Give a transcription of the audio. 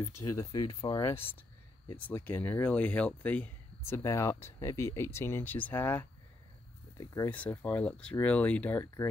To the food forest. It's looking really healthy. It's about maybe 18 inches high, but the growth so far looks really dark green.